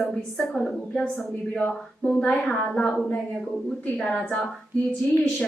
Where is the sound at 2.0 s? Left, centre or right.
Centre.